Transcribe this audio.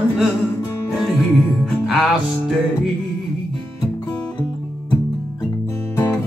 Love, and here I'll stay.